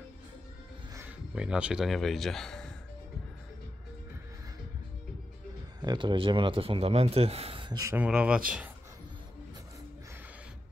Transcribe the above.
Bo inaczej to nie wyjdzie. Jutro jedziemy na te fundamenty jeszcze murować.